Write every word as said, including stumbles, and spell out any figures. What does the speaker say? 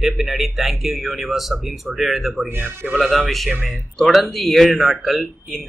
பின்னாடி thank you universe அப்படின்னு சொல்லிட்டு எழுத போறீங்க. இவ்வளவுதான் விஷயமே. தொடர்ந்து ஏழு நாட்கள் இந்த